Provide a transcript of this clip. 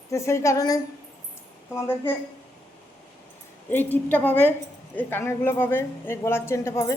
তো সেই কারণে তোমাদেরকে এই টিপটা পাবে, এই কানেরগুলো পাবে, এই গলার চেনটা পাবে।